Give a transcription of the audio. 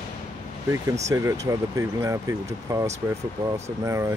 Be considerate to other people, allow people to pass where footpaths are narrow.